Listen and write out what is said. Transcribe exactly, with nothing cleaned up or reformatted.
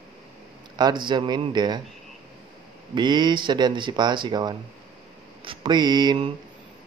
Arzamendia bisa diantisipasi kawan. Sprint.